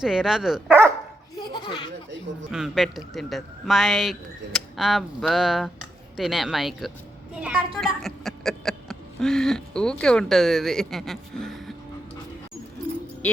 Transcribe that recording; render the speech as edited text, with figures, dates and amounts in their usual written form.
చేయరాదు. పెట్టు, తింటది. మైక్. అబ్బా, తినే మైక్. ఊకే ఉంటుంది ఇది.